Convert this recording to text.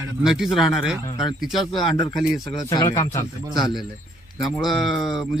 नटीच राहणार आहे, कारण तिच्याच अंडरखाली हे सगळं सगळं काम चालतंय. चाललेलं आहे. त्यामुळं म्हणजे.